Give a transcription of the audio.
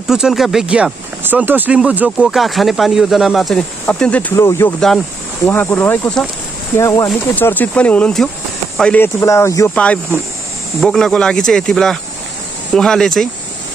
टुचनका विज्ञ सन्तोष लिम्बू, जो कोका खानेपानी योजनामा चाहिँ अत्यन्तै ठुलो योगदान उहाँको रहेको छ। त्यहाँ उहाँ निकै चर्चित पनि हुनुहुन्थ्यो। अहिले यति बेला यो पाइप बोक्नको लागि चाहिँ यति बेला उहाँले चाहिँ।